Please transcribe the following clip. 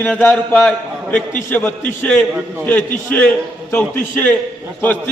3000 रुपये, 3100, 3200, 3300, 3400, 35.